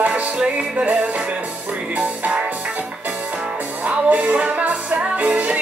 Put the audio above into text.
Like a slave that has been free. I won't cry myself.